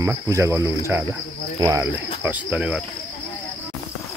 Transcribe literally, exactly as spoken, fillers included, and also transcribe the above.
पूजा गर्नुहुन्छ आज उहाँहरूले। हस्, धन्यवाद।